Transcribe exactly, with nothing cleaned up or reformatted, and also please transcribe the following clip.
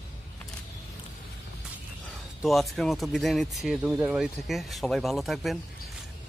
তো আজকের মতো বিদায় নিচ্ছি জমিদার বাড়ি থেকে। সবাই ভালো থাকবেন।